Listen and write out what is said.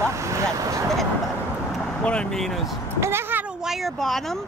You got to push the end button. What I mean is... And it had a wire bottom.